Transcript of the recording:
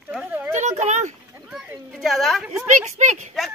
Chalo, come on. Speak, speak.